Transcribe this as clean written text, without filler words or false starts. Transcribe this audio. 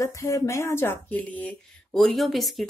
है। मैं आज आपके लिए ओरियो बिस्किट।